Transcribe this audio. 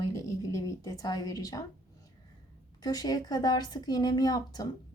İle ilgili bir detay vereceğim. Köşeye kadar sık iğnemi yaptım.